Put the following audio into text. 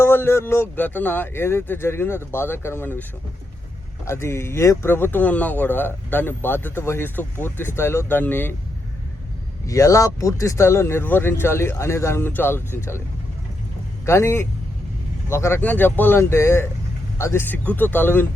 గుడ్లవల్లేరులో ఘటన ఏదైతే జరిగిందో అది బాధాకరమైన విషయం. అది ఏ ప్రభుత్వం ఉన్నా కూడా దాన్ని బాధ్యత వహిస్తూ పూర్తి స్థాయిలో దాన్ని ఎలా పూర్తి స్థాయిలో నిర్వహించాలి అనే దాని గురించి ఆలోచించాలి. కానీ ఒక రకంగా చెప్పాలంటే అది సిగ్గుతో తల.